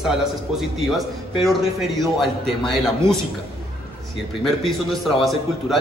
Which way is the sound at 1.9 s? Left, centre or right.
Centre.